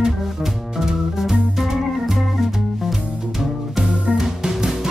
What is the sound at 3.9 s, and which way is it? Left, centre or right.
Music, right.